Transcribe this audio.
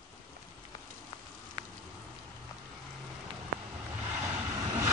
(no speech)